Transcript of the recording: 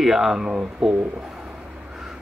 こう。